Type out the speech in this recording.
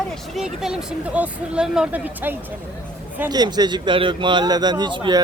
Şuraya gidelim şimdi, o surların orada bir çay içelim. Sen Kimsecikler yok mahalleden hiçbir yer.